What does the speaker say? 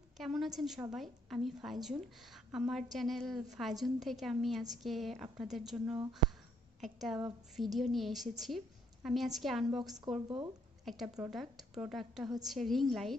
কেমন আছেন সবাই? আমি ফাইজুন। আমার চ্যানেল ফাইজুন থেকে আমি আজকে আপনাদের জন্য একটা ভিডিও নিয়ে এসেছি। আমি আজকে আনবক্স করব একটা প্রোডাক্টটা হচ্ছে রিং লাইট।